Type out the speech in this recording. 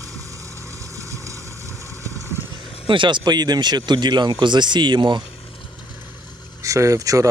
Ну, зараз поїдемо ще ту ділянку засіємо, що я вчора.